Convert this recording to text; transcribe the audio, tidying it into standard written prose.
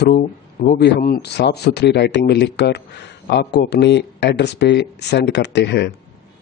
Through, वो भी हम साफ़ सुथरी राइटिंग में लिखकर आपको अपने एड्रेस पे सेंड करते हैं।